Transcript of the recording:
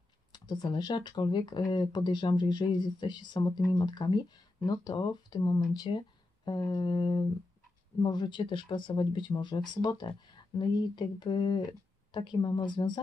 To zależy, aczkolwiek podejrzewam, że jeżeli jesteście samotnymi matkami, no to w tym momencie możecie też pracować być może w sobotę. No i jakby takie mam rozwiązanie.